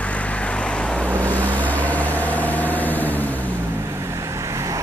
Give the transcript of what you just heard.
(no speech)